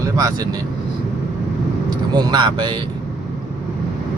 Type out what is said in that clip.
เลยมาเส้นนี้ ก็มุ่งหน้าไป